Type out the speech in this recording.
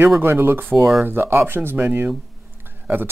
Here we're going to look for the options menu at the